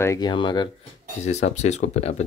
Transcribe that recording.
है कि हम अगर जिस हिसाब से इसको।